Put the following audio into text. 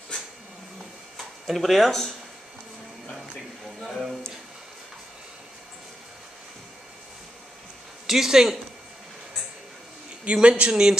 Anybody else? I can think of one. Do you think, you mentioned the